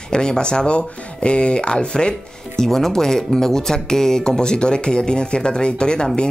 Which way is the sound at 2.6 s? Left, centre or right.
Centre.